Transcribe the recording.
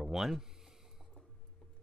1.